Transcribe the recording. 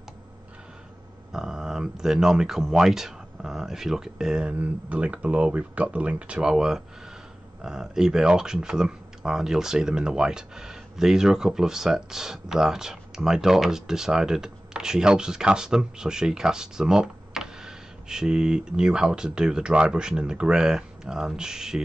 They normally come white. If you look in the link below, we've got the link to our eBay auction for them, and you'll see them in the white. These are a couple of sets that my daughter's decided, she helps us cast them, so she casts them up. She knew how to do the dry brushing in the grey, and she